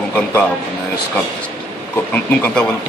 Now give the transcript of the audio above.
Não cantava, né? Não cantava.